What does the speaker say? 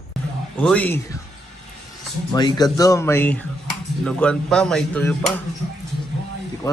Uy! May gado, may dinuguan pa, may tuyo pa. Hindi ko.